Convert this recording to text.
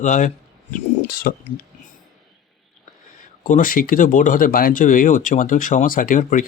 কোনো স্বীকৃত বোর্ড হতে বাণিজ্য বিভাগে উচ্চ মাধ্যমিক সমান সার্টিফিকেট পরীক্ষা।